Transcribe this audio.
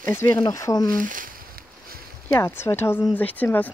Es wäre noch vom, ja, 2016 war es.